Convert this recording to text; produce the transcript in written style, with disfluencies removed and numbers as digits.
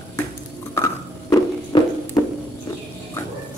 (no speech)